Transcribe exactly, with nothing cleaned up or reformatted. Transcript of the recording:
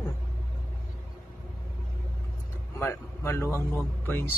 Ma- maluwang-luwag pa yung.